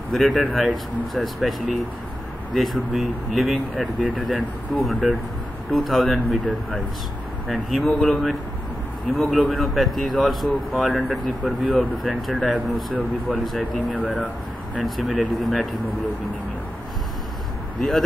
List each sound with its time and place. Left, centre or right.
0.1 s speech: centre
13.7 s speech: centre
14.8 s speech: centre